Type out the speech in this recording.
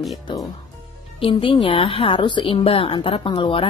gitu. Intinya harus seimbang antara pengeluaran.